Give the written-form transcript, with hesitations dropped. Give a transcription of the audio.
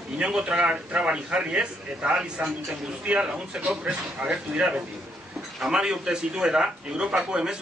Inongo trabarik jarri ez eta ahal izan duten guztia laguntzeko prest agertu dira beti. 12 urte zituela, Europako.